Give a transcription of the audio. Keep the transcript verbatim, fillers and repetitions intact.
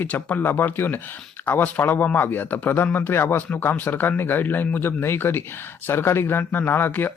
છપ્પન લાભાર્થીઓને આવાસ ફાળવવામાં આવ્યા હતા. પ્રધાનમંત્રી આવાસનું કામ સરકારની ગાઈડલાઈન મુજબ નહીં કરી સરકારી ગ્રાન્ટના નાણાકીય.